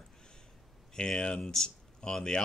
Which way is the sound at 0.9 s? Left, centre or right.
Centre.